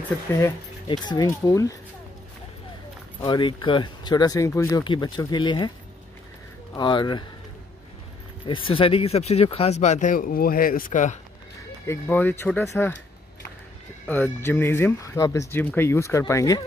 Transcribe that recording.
देख सकते हैं एक स्विमिंग पूल और एक छोटा स्विमिंग पूल जो कि बच्चों के लिए है। और इस सोसाइटी की सबसे जो खास बात है वो है उसका एक बहुत ही छोटा सा जिम्नेजियम, तो आप इस जिम का यूज़ कर पाएंगे।